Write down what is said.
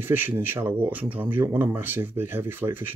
Fishing in shallow water, sometimes you don't want a massive, big, heavy float fishing.